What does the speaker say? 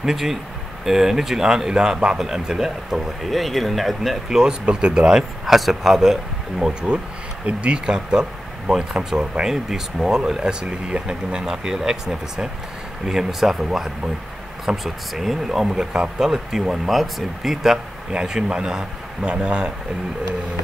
نجي الآن إلى بعض الأمثلة التوضيحيه. يقول لنا عندنا closed belt drive حسب هذا الموجود، ال D capital 0.45، ال d small، ال S اللي هي إحنا قلنا هناك هي ال X نفسها اللي هي المسافة 1.95، ال omega capital، ال T 1 max، ال beta يعني شنو معناها؟ معناها.